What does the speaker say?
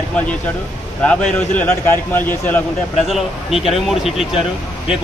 కార్యక్రమాలు చేశాడు. రాబోయే రోజుల్లో ఇలాంటి కార్యక్రమాలు చేసేలాగుంటే ప్రజలు నీకు 23 సీట్లు ఇచ్చారు. రేపు.